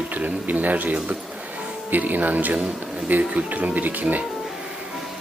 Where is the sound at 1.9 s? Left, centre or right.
Right.